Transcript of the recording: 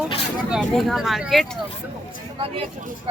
Digha market.